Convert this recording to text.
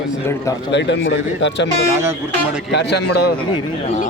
Light on ಮಾಡು, torch on ಮಾಡು. ಜಾಗ ಗುರುತು ಮಾಡಕ್ಕೆ. ಟಾರ್ಚ್ ಆನ್ ಮಾಡು.